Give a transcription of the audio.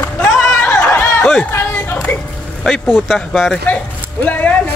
Uy! Ay puta, pare. Wala yan.